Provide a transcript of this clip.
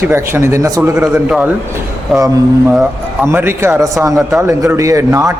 action இது என்ன சொல்லுகிறது என்றால், அமெரிக்க அரசாங்கத்தால் எங்களுடைய நாட்டு